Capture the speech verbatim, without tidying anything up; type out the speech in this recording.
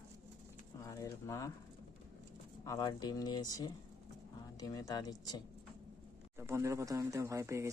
আর এর মা আবার ডিম দিয়েছে, আর ডিমে তা দিচ্ছে। তো বন্ধুরা, প্রথমে আমি তো ভয় পেয়ে গেছি।